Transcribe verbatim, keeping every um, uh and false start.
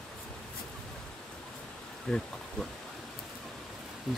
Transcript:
Ecco qua. Il